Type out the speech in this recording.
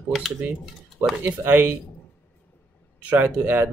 Supposed to be. But if I try to add